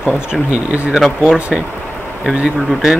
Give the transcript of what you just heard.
Constant ही। इसी तरह force है F is equal to 10।